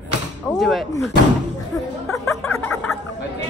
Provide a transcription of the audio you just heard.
Oh. Do it.